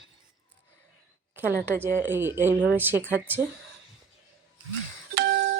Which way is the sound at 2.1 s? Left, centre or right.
Centre.